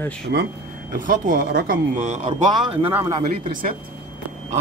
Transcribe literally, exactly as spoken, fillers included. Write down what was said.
ماشي. تمام. الخطوة رقم أربعة ان أنا اعمل عملية reset.